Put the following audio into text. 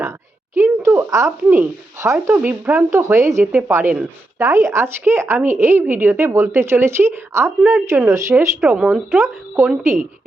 কিন্তু আপনি হয়তো বিভ্রান্ত হয়ে যেতে পারেন। তাই আজকে আমি এই ভিডিওতে বলতে চলেছি আপনার জন্য শ্রেষ্ঠ মন্ত্র কোনটি।